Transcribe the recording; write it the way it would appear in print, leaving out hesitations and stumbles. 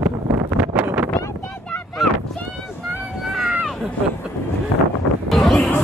This is the best day of my life!